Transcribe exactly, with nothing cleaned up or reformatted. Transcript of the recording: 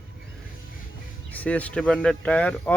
CST ব্র্যান্ডের tyre.